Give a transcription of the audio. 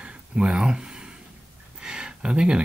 Well, are they going to